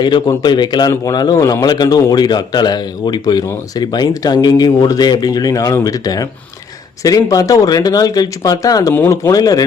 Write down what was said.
தயிரோ கொண்டு போய் வைக்கலான்னு போனாலும் நம்மளை கண்டும் ஓடிடும், அக்டால ஓடி போயிடும். சரி பயந்துட்டு அங்கேயும் இங்கேயும் ஓடுதே அப்படின்னு சொல்லி நானும் விட்டுட்டேன். சரின்னு பார்த்தா ஒரு 2 நாள் கழித்து பார்த்தா அந்த 3 பூனையில்